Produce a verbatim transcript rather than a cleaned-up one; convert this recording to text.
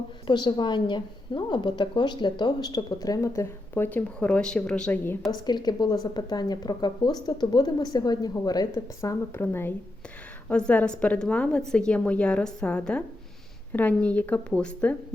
споживання, ну або також для того, щоб отримати потім хороші врожаї. Оскільки було запитання про капусту, то будемо сьогодні говорити саме про неї. Ось зараз перед вами це є моя розсада ранньої капусти.